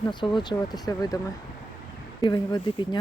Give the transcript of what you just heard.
Насолоджуватися видами. Рівень води піднявся.